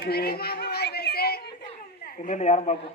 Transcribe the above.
எந்த யாரும் பார்ப்போம்.